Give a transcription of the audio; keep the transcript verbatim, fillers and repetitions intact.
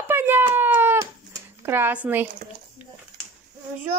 Опаля! Красный.